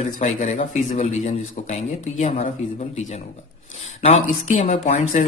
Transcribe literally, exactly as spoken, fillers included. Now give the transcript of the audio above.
Satisfy करेगा, feasible reason जिसको कहेंगे, तो ये हमारा फीजिबल रीजन होगा। नाउ इसके हमें पॉइंट्स।